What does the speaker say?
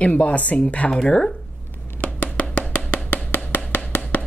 Embossing powder.